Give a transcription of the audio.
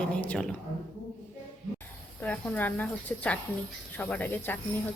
নেই, চলো। তো এখন রান্না হচ্ছে চাটনি, সবার আগে চাটনি।